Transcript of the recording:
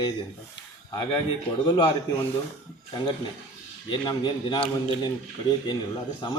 ಇದೆ ಅಂತ. ಹಾಗಾಗಿ ಕೊಡಗಲ್ಲೂ ಆ ರೀತಿ ಒಂದು ಸಂಘಟನೆ ಏನು ನಮಗೇನು ದಿನ ಬಂದೇನು ಕಡಿಯೋಕೆ ಏನಿರಲ್ಲ, ಅದು.